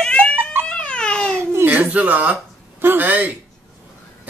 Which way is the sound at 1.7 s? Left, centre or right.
Right.